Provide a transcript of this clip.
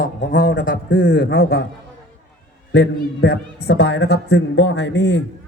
ของเขานะครับ คือเขาก็ เล่นแบบสบายนะครับ ซึ่งบ่ให้มี